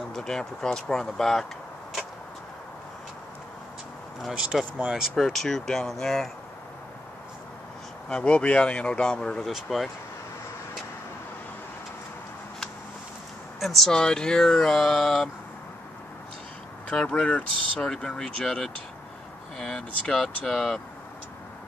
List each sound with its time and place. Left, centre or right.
0.1 s speech: centre
4.4 s speech: centre
5.1 s speech: centre
8.1 s speech: centre
9.4 s speech: centre
13.6 s speech: centre
16.9 s speech: centre